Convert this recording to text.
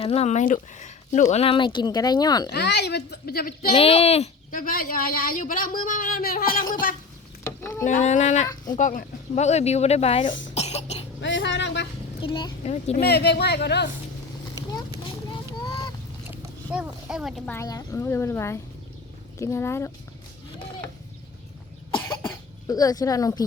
น้ำไม่ดุดุเอาน้ำไม่กินก็ได้ยอด ไอ้มันจะไปเจ๊ นี่ จะไปอย่าอยู่ไปล้างมือมามาแม่พาล้างมือไป น่ะน่ะน่ะน่ะก๊อกน่ะบ่เอ้ยบิวบ่ได้บายดุ แม่พาล้างไป กินเลย เออกิน แม่เบ่งไว้ก่อนเด้อ เอ้ยบ่ได้บายยัง เออบ่ได้บายกินอะไรดุเออคิดว่าน้องพี